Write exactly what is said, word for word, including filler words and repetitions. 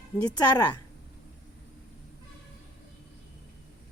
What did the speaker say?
म्हणजे चारा.